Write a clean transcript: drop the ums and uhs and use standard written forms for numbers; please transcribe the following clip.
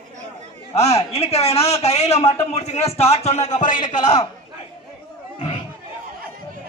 இழுக்க வேணாம், கையில மட்டும் முடிச்சுங்க. ஸ்டார்ட் சொன்னதுக்கு அப்புறம் இழுக்கலாம்.